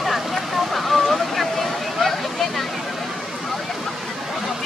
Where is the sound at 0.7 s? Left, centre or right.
Centre.